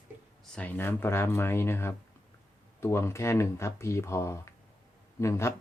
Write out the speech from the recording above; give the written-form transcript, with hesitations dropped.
ใส่น้ำปลาร้าไหมนะครับ ตวงแค่1ทัพพีพอ1ทัพ